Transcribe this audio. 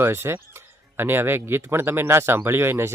હશે અને હવે ગીત પણ તમે ના સાંભળ્યું હોય.